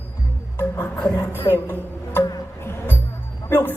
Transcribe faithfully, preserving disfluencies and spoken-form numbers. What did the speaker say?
อัครเทวี ลูก